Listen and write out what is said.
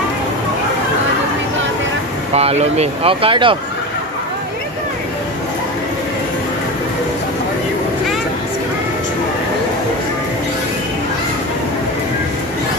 Follow me. Oh, Cardo.